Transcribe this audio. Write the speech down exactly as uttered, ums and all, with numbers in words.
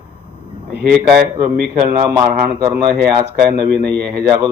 हे काय रम्मी खेळणं, मारहाण करणं हे आज काय नवीन नाही आहे. ह्याच्या अगोदर.